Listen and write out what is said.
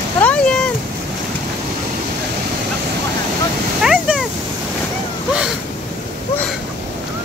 رايان عندك.